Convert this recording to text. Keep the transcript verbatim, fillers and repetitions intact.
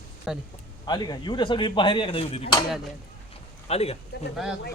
आली. आली का? येऊ दे सगळी बाहेर, एकदा येऊ दे तिकडे. आले आले. आली का?